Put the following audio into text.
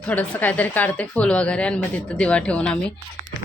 थोडंसं काहीतरी काढते फुल वगैरे आणि मग तिथं दिवा ठेवून आम्ही.